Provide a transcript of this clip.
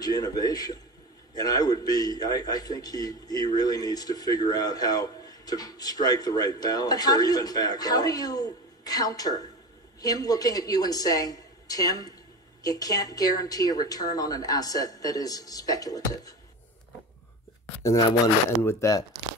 Innovation. And I think he really needs to figure out how to strike the right balance or even back off. How do you counter him looking at you and saying, Tim, you can't guarantee a return on an asset that is speculative? And then I wanted to end with that.